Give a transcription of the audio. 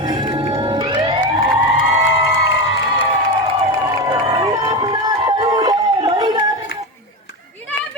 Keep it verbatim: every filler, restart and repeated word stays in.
ಬಿಡ ಬಿಡ ತರುವುದೇ ಬಳಿಗಾರ.